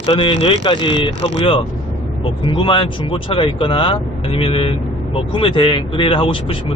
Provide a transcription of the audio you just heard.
저는 여기까지 하고요. 뭐 궁금한 중고차가 있거나 아니면은 뭐 구매 대행 의뢰를 하고 싶으신